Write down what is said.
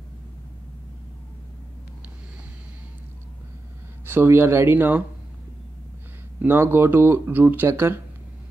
So we are ready now. Now go to root checker.